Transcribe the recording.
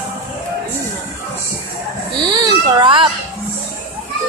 Sarap!